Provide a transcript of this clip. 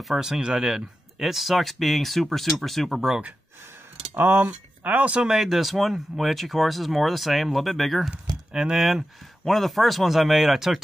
The first things I did. It sucks being super, super, super broke. I also made this one, which of course is more of the same, a little bit bigger. And then one of the first ones I made, I took